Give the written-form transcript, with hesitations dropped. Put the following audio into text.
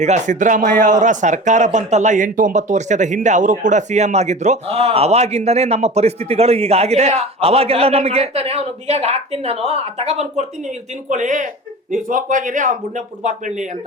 ಈಗ ಸಿದ್ದರಾಮಯ್ಯ ಅವರ ಸರ್ಕಾರ ಬಂತಲ್ಲ 8-9 ವರ್ಷದ ಹಿಂದೆ, ಅವರು ಕೂಡ ಸಿಎಂ ಆಗಿದ್ರು. ಅವಾಗಿಂದನೇ ನಮ್ಮ ಪರಿಸ್ಥಿತಿಗಳು ಈಗ ಆಗಿದೆ. ಅವಾಗೆಲ್ಲ ನಮಗೆ ಅವನು ಬಿಗಾಗ ಹಾಕ್ತೀನಿ ನಾನು, ತಗೊಬಂದ್ ಕೊಡ್ತೀನಿ, ನೀವು ಇಲ್ಲಿ ತಿನ್ಕೊಳ್ಳಿ, ನೀವು ಸೋಕವಾಗಿರಿ, ಅವ್ನು ಬುಡ್ನೆ ಫುಟ್ಪಾತ್ ಬೀಳ್ಲಿ ಅಂತ.